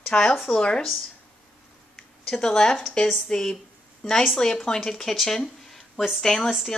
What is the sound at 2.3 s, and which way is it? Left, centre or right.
A woman's voice, centre.